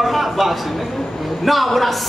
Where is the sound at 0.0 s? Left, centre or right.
Centre.